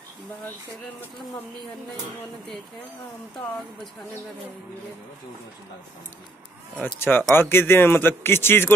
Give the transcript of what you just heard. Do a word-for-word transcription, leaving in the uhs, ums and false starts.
भागते हुए मतलब मम्मी ने इन्होंने देखे, हम तो आग बुझाने में रहेंगे। अच्छा, आग किस मतलब किस चीज को?